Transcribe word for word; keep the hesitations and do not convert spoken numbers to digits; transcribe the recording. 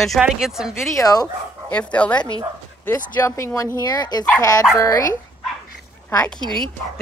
I try to get some video if they'll let me. This jumping one here is Cadbury. Hi, cutie.